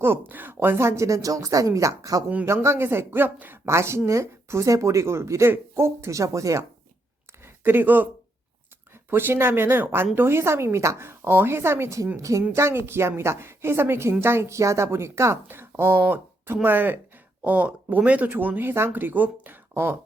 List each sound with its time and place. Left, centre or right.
0.0 s speech: right
2.6 s speech: right
3.7 s a woman's voice: right
7.4 s a sound: right
9.0 s a woman's voice: right
12.1 s speech: right
12.5 s a woman's voice: right
15.4 s speech: right
19.7 s a woman's voice: right